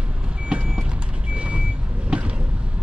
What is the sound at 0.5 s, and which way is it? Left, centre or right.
Vehicle, right.